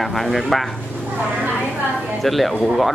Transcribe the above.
2,3 m. Chất liệu gỗ gõ.